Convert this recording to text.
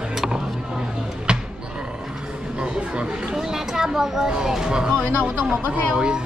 누나 다 먹었대. 유나 우동 먹으세요.